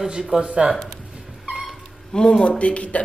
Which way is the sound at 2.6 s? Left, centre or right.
Left.